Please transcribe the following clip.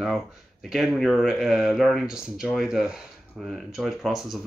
Now, again, when you're learning, just enjoy the process of